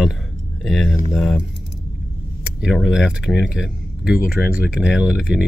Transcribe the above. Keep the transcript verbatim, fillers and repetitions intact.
And uh, you don't really have to communicate. Google Translate can handle it if you need.